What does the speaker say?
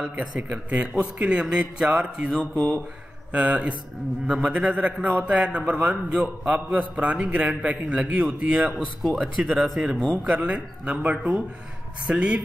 कैसे करते हैं, उसके लिए हमने चार चीज़ों को इस मद्देनज़र रखना होता है। नंबर 1, जो आपके पास पुरानी ग्रैंड पैकिंग लगी होती है उसको अच्छी तरह से रिमूव कर लें। Number 2, sleeve.